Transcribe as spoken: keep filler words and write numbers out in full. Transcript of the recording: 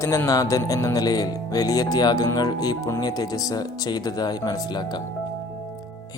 നാഥൻ എന്ന നിലയിൽ വലിയ ത്യാഗങ്ങൾ ഈ പുണ്യ തേജസ് ചെയ്തതായി മനസ്സിലാക്കാം.